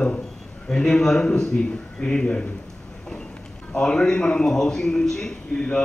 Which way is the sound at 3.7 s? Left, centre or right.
Centre.